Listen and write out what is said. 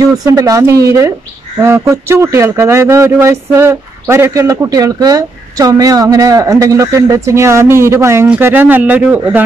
Juice ഉണ്ടല്ലോ, ആ നീര് കൊച്ചു കുട്ടികൾക്ക്, അതായത് 1 വയസ്സ് വരെയൊക്കെയുള്ള കുട്ടികൾക്ക് ചുമയോ അങ്ങനെ എന്തെങ്കിലുമൊക്കെ ഉണ്ട് വെച്ചെങ്കിൽ ആ നീര് ഭയങ്കര നല്ലൊരു ഇതാണ്.